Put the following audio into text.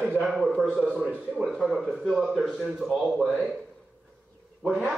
Exactly what 1 Thessalonians 2, when it talks about to fill up their sins alway. What happened?